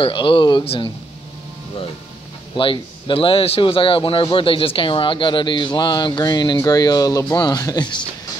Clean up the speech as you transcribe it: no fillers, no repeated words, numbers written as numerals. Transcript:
Her Uggs and Right. Like the last shoes I got when her birthday just came around, I got her these lime green and gray LeBrons.